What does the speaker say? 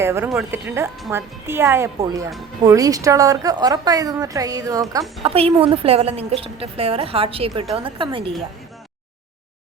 ഫ്ലേവറും കൊടുത്തിട്ടുണ്ട്. മതിയായ പുളിയാണ്. പുളി ഇഷ്ടമുള്ളവർക്ക് ഉറപ്പായി ഇതൊന്ന് ട്രൈ ചെയ്ത് നോക്കാം. അപ്പോൾ ഈ മൂന്ന് ഫ്ലേവറിൽ നിങ്ങൾക്ക് ഇഷ്ടപ്പെട്ട flavour heart shape ഇട്ടോ ഒന്ന് കമൻറ്റ് ചെയ്യുക.